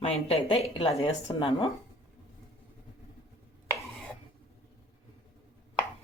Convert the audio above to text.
మా ఇంట్లో అయితే ఇలా చేస్తున్నాను.